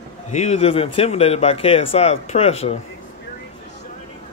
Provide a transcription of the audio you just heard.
He was just intimidated by KSI's pressure.